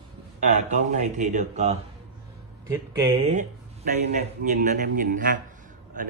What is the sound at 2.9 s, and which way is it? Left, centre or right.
A man's voice, right.